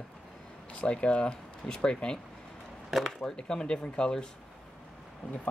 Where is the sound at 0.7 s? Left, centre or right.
Left.